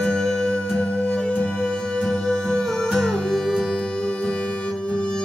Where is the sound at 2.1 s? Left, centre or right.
Centre.